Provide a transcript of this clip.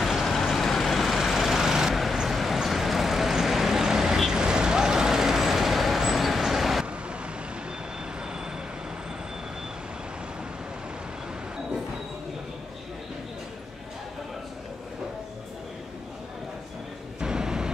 (no speech)